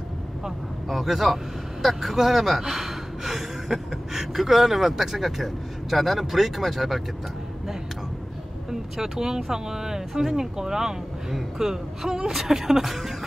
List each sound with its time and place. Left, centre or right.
1.0 s speech: centre
8.6 s speech: centre
12.3 s speech: centre